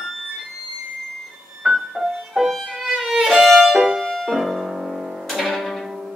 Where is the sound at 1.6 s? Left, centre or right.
Centre.